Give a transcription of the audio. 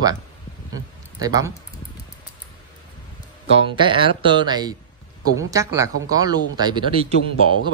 Bạn. Tay bấm. Còn cái adapter này cũng chắc là không có luôn, tại vì nó đi chung bộ các.